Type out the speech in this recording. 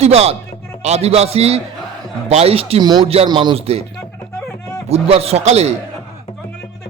প্রতিবাদ আদিবাসী 22টি মৌজার মানুষদের। বুধবার সকালে।